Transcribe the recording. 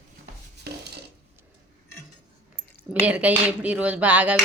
బీరకాయ ఇప్పుడు ఈరోజు బాగా.